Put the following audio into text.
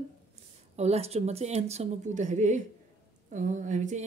अब लास्टमा चाहिँ एनसम्म पुग्दाखेरि है हामी चाहिँ।